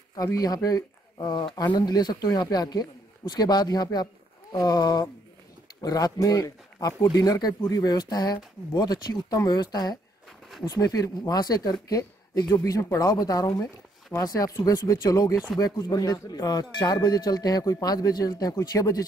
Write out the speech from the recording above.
का भी यहाँ पे आनंद ले सकते हो यहाँ पे आके। उसके बाद यहाँ पे आप रात में आपको डिनर का पूरी व्यवस्था है, बहुत अच्छी उत्तम व्यवस्था है। उसमें फिर वहाँ से करके एक जो बीच में पड़ाव बता रहा हूँ मैं, वहाँ से आप सुबह सुबह चलोगे। सुबह कुछ बंदे 4 बजे चलते हैं, कोई 5 बजे चलते हैं, कोई 6 बजे।